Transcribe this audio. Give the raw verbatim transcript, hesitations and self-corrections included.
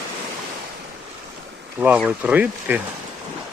Плавають рибки.